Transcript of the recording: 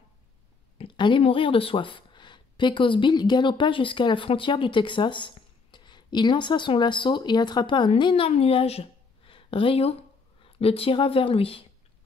Allait mourir de soif. Pecos Bill galopa jusqu'à la frontière du Texas. Il lança son lasso et attrapa un énorme nuage. Rio le tira vers lui.